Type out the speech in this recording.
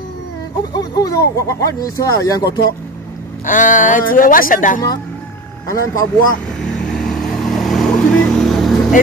Wadwene sɛ yɛnkɔtɔ. Ah, nti wei wahyɛ da. Anaa mpaboa. Wotumi.